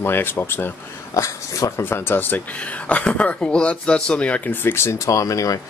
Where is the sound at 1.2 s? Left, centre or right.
Left.